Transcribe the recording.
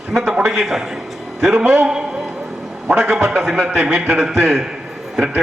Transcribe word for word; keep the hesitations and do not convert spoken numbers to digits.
சின்னத்தை முடக்கிட்டாங்க. திரும்பவும் முடக்கப்பட்ட சின்னத்தை மீட்டெடுத்து இரட்டை.